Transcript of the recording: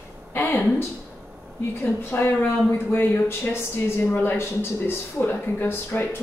And you can play around with where your chest is in relation to this foot. I can go straight to